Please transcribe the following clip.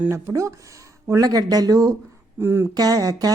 అన్నప్పుడు ఉల్లగడ్డలు,